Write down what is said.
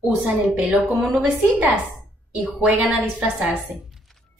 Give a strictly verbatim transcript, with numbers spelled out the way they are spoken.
Usan el pelo como nubecitas y juegan a disfrazarse.